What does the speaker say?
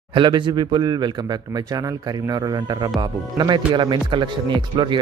Hello busy people, welcome back to my channel. Karimnagar అంటారా బాబు. మనమైతే ఇలా మెన్స్ కలెక్షన్ ని ఎక్స్ప్లోర్.